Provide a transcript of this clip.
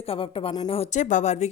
কাবাবটা বানানো হচ্ছে বা বারবিকিউ।